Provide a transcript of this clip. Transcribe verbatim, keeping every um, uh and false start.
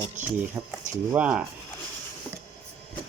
เคครับ ถือว่า